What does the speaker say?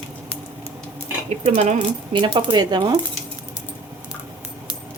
ఇప్పుడు మనం మినపప్పు వేద్దాము.